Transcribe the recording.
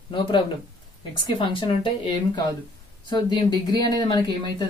No problem, X కి function ఉంటే ఏం కాదు. సో దీని డిగ్రీ అనేది మనకి ఏమైతుంది?